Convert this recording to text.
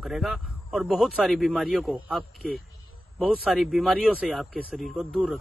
करेगा और बहुत सारी बीमारियों से आपके शरीर को दूर रख।